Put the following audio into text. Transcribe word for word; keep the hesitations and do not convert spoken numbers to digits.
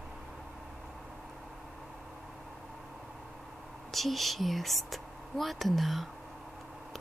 Dziś jest ładna.